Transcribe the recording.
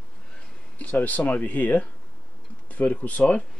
So there's some over here, the vertical side.